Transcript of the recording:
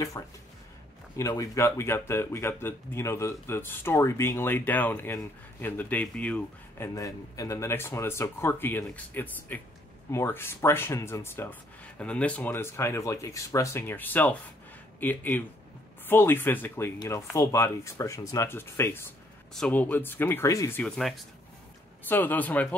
Different. You know, we got the you know, the story being laid down in the debut, and then the next one is so quirky and it's more expressions and stuff, and then this one is kind of like expressing yourself fully physically, you know, full body expressions, not just face. So it's gonna be crazy to see what's next. So those are my